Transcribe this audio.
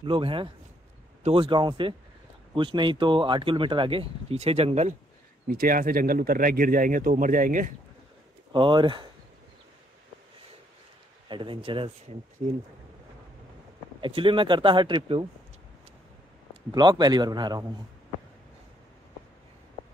लोग हैं तोस गांव से कुछ नहीं तो 8 किलोमीटर आगे, पीछे जंगल, नीचे यहाँ से जंगल उतर रहा है, गिर जाएंगे तो मर जाएंगे। और adventurous and thrill. Actually मैं करता हर ट्रिप पे हूँ, ब्लॉग पहली बार बना रहा हूँ।